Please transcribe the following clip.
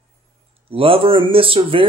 Love her and miss her very.